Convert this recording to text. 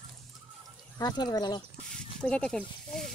আবার ফেলবো না। কই যাইতেছেন?